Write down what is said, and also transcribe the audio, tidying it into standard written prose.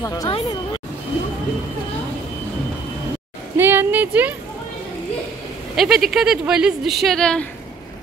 Aynen. Ne anneciğim? Efe dikkat et, valiz düşer ha.